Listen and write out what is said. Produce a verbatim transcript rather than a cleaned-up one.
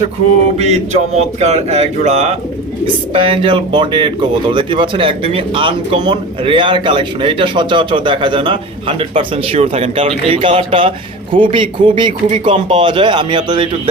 খুবই চমৎকার এক জোড়া স্প্যাঞ্জেল বন্ডেড কবুতর দেখতে পাচ্ছেন, একদমই uncommon rare collection. এইটা সচরাচর দেখা যায় না, hundred percent sure থাকেন, কারণ এই কালারটা খুবই খুবই খুবই কম পাওয়া যায়। আমি আপনাদের একটু।